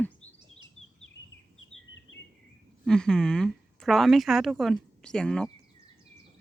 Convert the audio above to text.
อือหือ เพราะไหมคะทุกคน เสียงนก